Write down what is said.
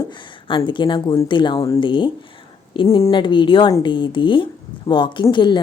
అందుకే నా గొంతు ఇలా ఉంది. నిన్నటి వీడియో అండి ఇది. వాకింగ్కి వెళ్ళాను.